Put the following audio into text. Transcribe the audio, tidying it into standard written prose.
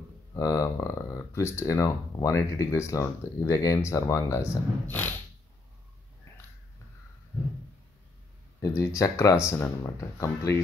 Twist 180 డిగ్రీస్లో ఉంటుంది. ఇది again సర్వాంగాసన్. ఇది చక్రాసన్ అనమాట. కంప్లీట్.